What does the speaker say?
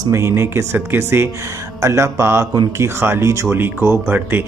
महीने के सदक़े से अल्लाह पाक उनकी खाली झोली को भर दे।